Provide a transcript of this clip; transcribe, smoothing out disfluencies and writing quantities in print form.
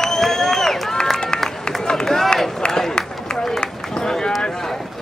Guys.